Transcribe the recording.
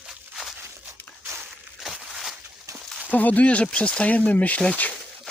Powoduje, że przestajemy myśleć.